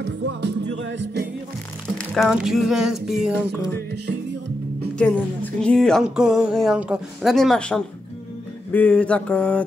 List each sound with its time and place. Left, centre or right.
0.0 s music: right
2.0 s speech: centre
3.4 s music: right
4.9 s speech: centre